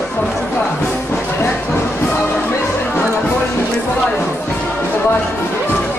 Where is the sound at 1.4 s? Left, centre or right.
Left.